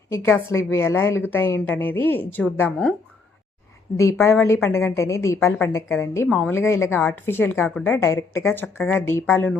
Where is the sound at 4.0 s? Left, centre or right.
Centre.